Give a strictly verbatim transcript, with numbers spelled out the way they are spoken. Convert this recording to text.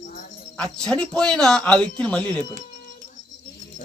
ఆ చనిపోయిన ఆ వ్యక్తిని మళ్ళీ లేపాడు.